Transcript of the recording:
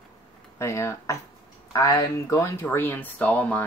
But yeah, I'm going to reinstall my